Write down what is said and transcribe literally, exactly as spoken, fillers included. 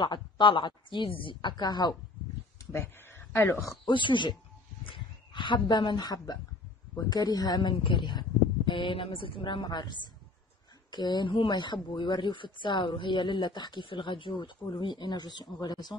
طلعت طلعت يزي اكا هاو. باهي، alors au sujet، حب من حب وكره من كره، أنا مازلت مرا معرسه. كان هما يحبوا يوريو في التصاور وهي للا تحكي في الغاديو وتقول oui أنا je suis en relation.